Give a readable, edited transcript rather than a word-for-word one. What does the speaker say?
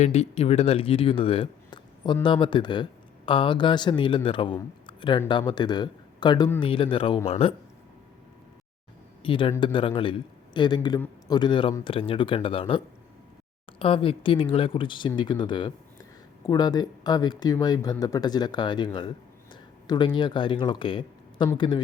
വേണ്ടി ഇവിടെ നൽകിയിരിക്കുന്നത് ഒന്നാമത്തേത് ആകാശ നീല നിറവും രണ്ടാമത്തേത് കടും നീല നിറവുമാണ്. ഈ രണ്ട് നിറങ്ങളിൽ ഏതെങ്കിലും ഒരു നിറം തിരഞ്ഞെടുക്കേണ്ടതാണ്. ആ വ്യക്തി നിങ്ങളെക്കുറിച്ച് ചിന്തിക്കുന്നത്, കൂടാതെ ആ വ്യക്തിയുമായി ബന്ധപ്പെട്ട ചില കാര്യങ്ങൾ തുടങ്ങിയ കാര്യങ്ങളൊക്കെ നമുക്കിന്ന്.